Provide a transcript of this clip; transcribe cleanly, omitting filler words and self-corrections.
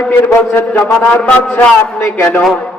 পীর বলছেন, জামানার বাদশা আপনি কেন?